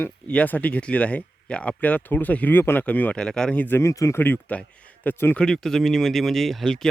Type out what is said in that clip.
यासाठी घेतलेला आहे की आपल्याला थोडंसं हिरवेपणा कमी वाटायला, कारण ही जमीन चुनखडीयुक्त आहे. तर चुनखडीयुक्त जमिनीमध्ये म्हणजे हलकी.